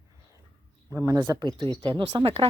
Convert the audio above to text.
Ви мене запитуєте. Ну, саме краще.